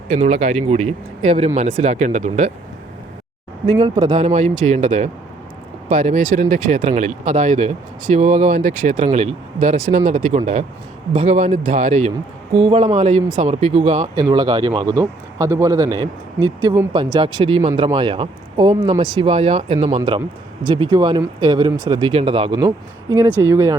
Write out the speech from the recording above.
എന്നുള്ള കാര്യം കൂടി ഏവരും മനസ്സിലാക്കേണ്ടതുണ്ട്. നിങ്ങൾ പ്രധാനമായും ചെയ്യേണ്ടത് പരമേശ്വരന്റെ ക്ഷേത്രങ്ങളിൽ, അതായത് ശിവഭഗവാന്റെ ക്ഷേത്രങ്ങളിൽ ദർശനം നടത്തിക്കൊണ്ട് ഭഗവാന് ധാരയും കൂവളമാലയും സമർപ്പിക്കുക എന്നുള്ള കാര്യമാകുന്നു. അതുപോലെ തന്നെ നിത്യവും പഞ്ചാക്ഷരി മന്ത്രമായ ഓം നമഃശിവായ എന്ന മന്ത്രം ജപിക്കുവാനും ഏവരും ശ്രദ്ധിക്കേണ്ടതാകുന്നു. ഇങ്ങനെ ചെയ്യുകയാണ്.